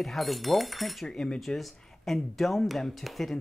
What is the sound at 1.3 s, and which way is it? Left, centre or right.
Speech, centre.